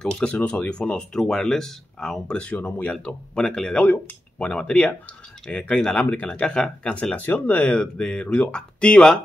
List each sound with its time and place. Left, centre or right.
0.0 s speech: centre
0.9 s speech: centre
2.3 s speech: left
3.7 s speech: left
7.2 s speech: left
7.5 s speech: left